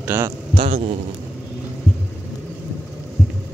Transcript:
Datang.